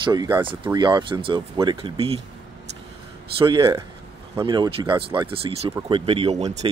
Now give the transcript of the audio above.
Show you guys the three options of what it could be. So yeah, let me know what you guys would like to see. Super quick video, one take.